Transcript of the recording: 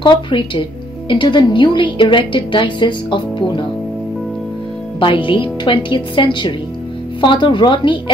Incorporated into the newly erected Diocese of Poona. By late 20th century, Father Rodney.